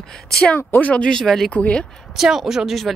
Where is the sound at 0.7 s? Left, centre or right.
Left.